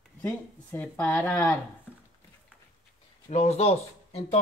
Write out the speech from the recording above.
¿Sí? Separar los dos. Entonces,